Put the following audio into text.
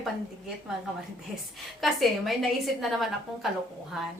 Pandikit, mga kamarites. Kasi may naisip na naman akong kalokohan.